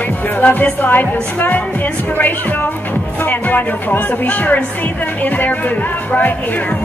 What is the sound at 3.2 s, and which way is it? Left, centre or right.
Speech, left.